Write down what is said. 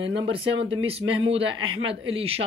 Number 7, Miss Mahmuda Ahmad Ali Shah.